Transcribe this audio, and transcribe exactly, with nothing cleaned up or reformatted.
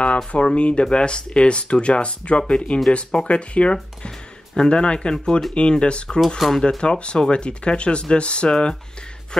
Uh, for me, the best is to just drop it in this pocket here, and then I can put in the screw from the top so that it catches this uh,